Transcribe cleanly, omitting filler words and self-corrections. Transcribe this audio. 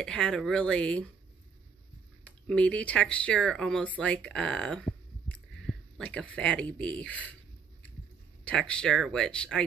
It had a really meaty texture, almost like a fatty beef texture, which I